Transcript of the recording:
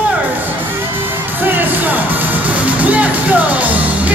First, finish up. Let's go!